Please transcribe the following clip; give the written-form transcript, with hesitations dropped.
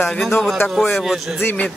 Вино вот такое вот Дзимир.